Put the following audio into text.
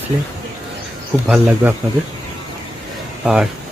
আসলে খুব ভালো লাগবে আপনাদের। আর।